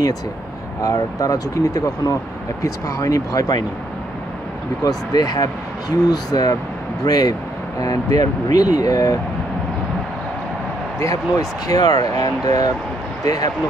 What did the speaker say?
নিয়েছে, আর তারা ঝুঁকি নিতে কখনো পিছপা হয়নি, ভয় পায়নি, because they have huge brave and they are really, they have no scare and they have no.